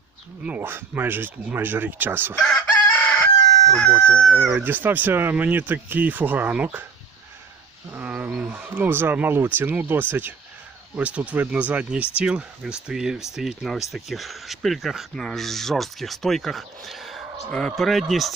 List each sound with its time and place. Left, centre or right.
0.4 s speech: right
2.4 s chicken: centre
3.7 s speech: centre
3.9 s speech: right
4.3 s speech: centre
4.6 s speech: right
7.9 s speech: right; by 18.3 s centre